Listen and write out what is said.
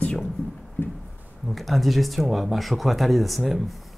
Donc indigestion は、食あたりですね。